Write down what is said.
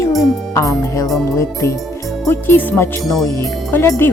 Білим ангелом летить, куті смачної, коляди.